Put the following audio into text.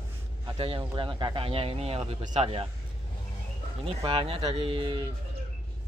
Ada yang ukuran kakaknya ini yang lebih besar ya. Ini bahannya dari